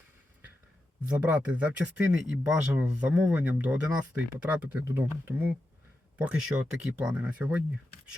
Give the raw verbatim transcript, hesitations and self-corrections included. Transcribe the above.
Забрати запчастини і бажано з замовленням до одинадцятої потрапити додому. Тому поки що такі плани на сьогодні.